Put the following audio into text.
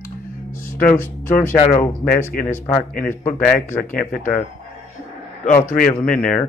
Storm Shadow mask in his pocket, in his book bag, because I can't fit all three of them in there.